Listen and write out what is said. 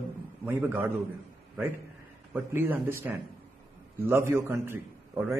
वहीं पे गाड़ दोगे, right? But please understand, love your country, alright?